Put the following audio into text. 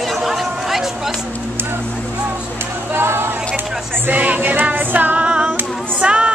I trust. Singing our song.